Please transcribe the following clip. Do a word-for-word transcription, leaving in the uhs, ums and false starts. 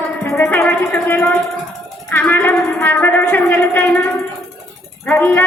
ठेंगरे साहेबाची तर गेलो, आम्हाला मार्गदर्शन दिलं त्यानं. घरी या.